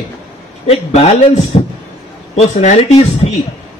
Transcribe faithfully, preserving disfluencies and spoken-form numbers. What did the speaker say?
एक balanced personalities थी।